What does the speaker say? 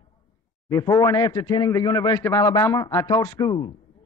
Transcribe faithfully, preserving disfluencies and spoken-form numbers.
Before and after attending the University of Alabama, I taught school.